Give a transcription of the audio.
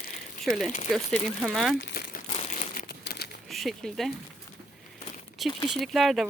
Şöyle göstereyim hemen. Şu şekilde. Çift kişilikler de